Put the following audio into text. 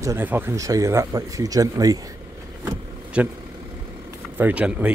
I don't know if I can show you that, but if you gently, very gently